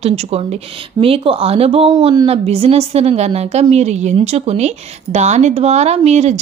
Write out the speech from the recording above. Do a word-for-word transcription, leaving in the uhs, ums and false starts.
గుర్తుంచుకోండి, మీకు అనుభవం ఉన్న బిజినెస్ను కనుక మీరు ఎంచుకుని దాని ద్వారా మీరు.